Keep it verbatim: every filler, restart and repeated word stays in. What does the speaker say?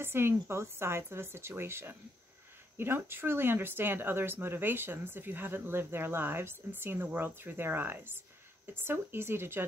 Seeing both sides of a situation. You don't truly understand others' motivations if you haven't lived their lives and seen the world through their eyes. It's so easy to judge.